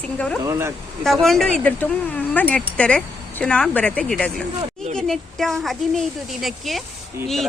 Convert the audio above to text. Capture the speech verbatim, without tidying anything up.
ಸಿಂಗ್ ಅವರು ತಗೊಂಡು ಇದ್ರ ತುಂಬಾ ನೆಡ್ತಾರೆ, ಚೆನ್ನಾಗಿ ಬರುತ್ತೆ ಗಿಡಗಳು. ಹೀಗೆ ನೆಟ್ಟ ಹದಿನೈದು ದಿನಕ್ಕೆ ಈ.